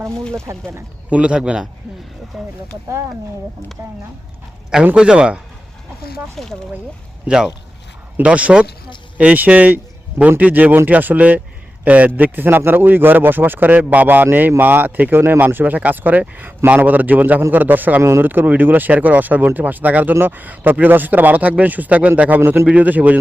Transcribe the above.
মূল্য থাকবে না। মূল্য থাকবে না। এটা হলো কথা, আমি এরকম চাই না। এখন কই যাবা? এখন বাসায় যাবো ভাইয়া। যাও। দর্শক, এই সেই বোনটি, যে বোনটি আসলে দেখতেছেন আপনারা, ওই ঘরে বসবাস করে, বাবা নেই, মা থেকেও নেই, মানুষের বাসায় কাজ করে, মানবতার জীবনযাপন করে। দর্শক, আমি অনুরোধ করবো ভিডিওগুলো শেয়ার করে অসহায় বোনটির পাশে থাকার জন্য। তো প্রিয় দর্শক, তারা ভালো থাকবেন, সুস্থ থাকবেন। দেখা হবে নতুন ভিডিওতে, সে পর্যন্ত।